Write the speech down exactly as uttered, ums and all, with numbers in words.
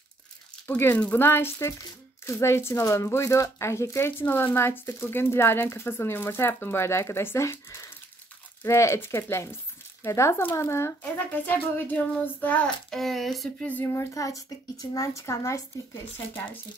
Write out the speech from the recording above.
Bugün bunu açtık. Kızlar için olanı buydu. Erkekler için olanını açtık bugün. Dilara'nın kafasını yumurta yaptım bu arada arkadaşlar. Ve etiketlerimiz. Veda zamanı. Evet arkadaşlar, bu videomuzda e, sürpriz yumurta açtık. İçinden çıkanlar sticker, şeker, şeker.